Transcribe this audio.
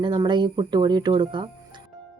നമ്മുടെ ഈ പുട്ടുപൊടി ഇട്ട് കൊടുക്കുക.